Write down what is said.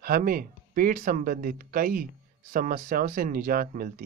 हमें पेट संबंधित कई समस्याओं से निजात मिलती।